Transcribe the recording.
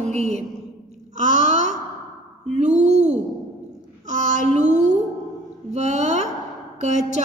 होंगी ये। आलू, आलू व कचा।